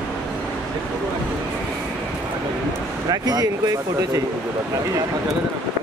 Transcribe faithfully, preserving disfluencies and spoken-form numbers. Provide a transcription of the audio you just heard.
राखी जी, इनको एक फोटो चाहिए। राखी जी।